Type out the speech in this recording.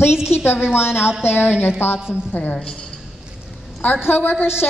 Please keep everyone out there in your thoughts and prayers. Our coworkers share.